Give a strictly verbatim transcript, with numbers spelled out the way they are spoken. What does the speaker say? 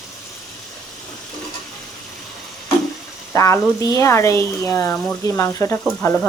তা আলু দিয়ে আর এই মুরগির মাংসটা খুব ভালোভাবে।